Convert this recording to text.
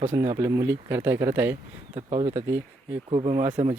पासून आपल्या मुली करताय करत आहे. तर पाहू शकता ती हे खूप असं म्हणजे.